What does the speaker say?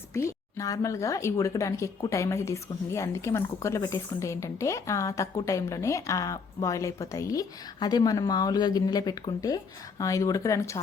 నార్మల్గా ఇవి ఉడకడానికి ఎక్కువ టైం అయితే తీసుకుంటుంది. అందుకే మనం కుక్కర్లో పెట్టేసుకుంటే ఏంటంటే తక్కువ టైంలోనే బాయిల్ అయిపోతాయి. అదే మనం మామూలుగా గిన్నెలో పెట్టుకుంటే ఇది ఉడకడానికి చాలా.